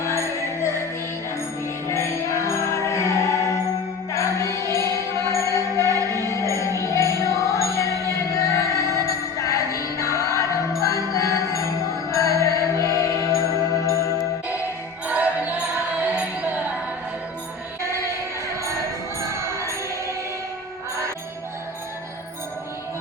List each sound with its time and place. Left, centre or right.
0.0 s music: left
1.9 s music: left
15.0 s music: right
17.8 s music: right
19.3 s music: right